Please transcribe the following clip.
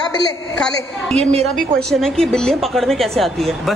बिल्ले खा ले। ये मेरा भी क्वेश्चन है कि बिल्लियां पकड़ में कैसे आती है?